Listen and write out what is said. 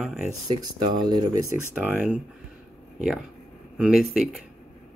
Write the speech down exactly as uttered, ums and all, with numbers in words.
And six star, little bit six star, and yeah, mythic.